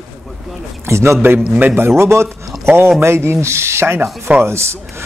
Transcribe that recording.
It's not made by robot or made in China for us.